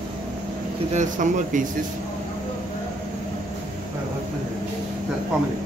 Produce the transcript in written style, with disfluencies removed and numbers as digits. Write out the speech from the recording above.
So there are some more pieces. Permanent.